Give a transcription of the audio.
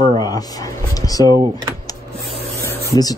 Off. So this